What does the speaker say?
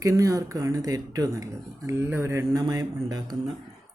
സ്കിന്നുകാർക്കാണ് ഇത് ഏറ്റവും നല്ലത്. നല്ല ഒരു എണ്ണമയം ഉണ്ടാക്കുന്ന.